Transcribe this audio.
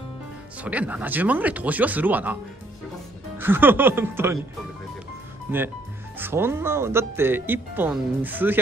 そりゃ70万ぐらい投資はするわな。本当にね。そんなだって1本数百。